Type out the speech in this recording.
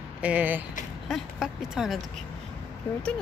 Bak bir tane gördünüz.